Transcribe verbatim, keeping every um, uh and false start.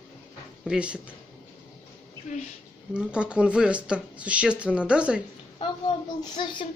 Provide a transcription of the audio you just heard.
Весит. Ну, как он вырос-то существенно, да, Зай? Ага, был совсем.